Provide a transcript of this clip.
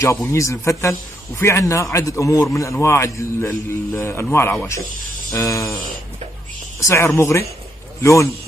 Japanese المفتل، وفي عندنا عدة أمور من أنواع العواشق. سعر مغري، لون.